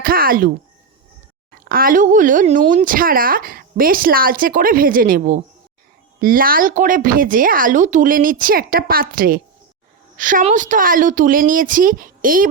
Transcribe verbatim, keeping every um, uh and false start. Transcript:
আলু। আলুগুলো নুন ছাড়া বেশ লালচে করে ভেজে নেব। লাল করে ভেজে আলু তুলে নিচ্ছি একটা পাত্রে। সমস্ত আলু তুলে নিয়েছি। এই।